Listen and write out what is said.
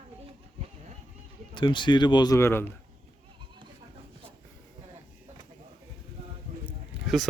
Tüm sihiri bozduk herhalde. Kısa.